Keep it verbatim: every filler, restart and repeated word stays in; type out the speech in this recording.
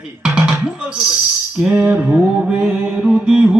શું કહું છું ભાઈ? કે રોવે રુદી.